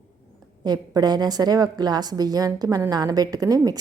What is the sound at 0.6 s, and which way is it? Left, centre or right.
A woman's voice, centre.